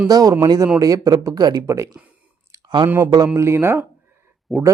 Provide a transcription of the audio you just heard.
தான் ஒரு மனிதனுடைய பிறப்புக்கு அடிப்படை. ஆன்ம பலம் இல்லைன்னா உடல்.